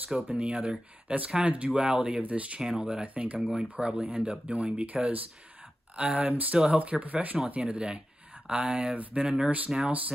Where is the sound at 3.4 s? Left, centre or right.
Centre.